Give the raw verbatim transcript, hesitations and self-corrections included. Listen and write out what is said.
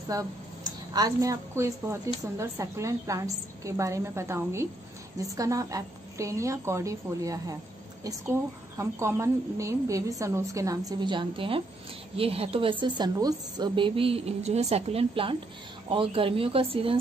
सब आज मैं आपको इस बहुत ही सुंदर सेकुलेंट प्लांट्स के बारे में बताऊंगी जिसका नाम एप्टेनिया कॉर्डिफोलिया है। इसको हम common name baby sunrose के नाम से भी जानते हैं। ये है तो वैसे सनरोज बेबी जो है सेकुलेंट प्लांट, और गर्मियों का सीजन।